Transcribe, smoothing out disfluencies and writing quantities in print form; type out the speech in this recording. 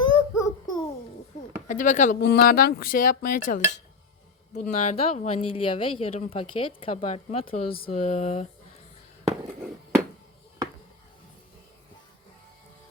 Hadi bakalım bunlardan şey yapmaya çalış. Bunlar da vanilya ve yarım paket kabartma tozu.